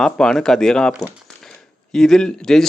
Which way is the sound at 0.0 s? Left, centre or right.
Centre.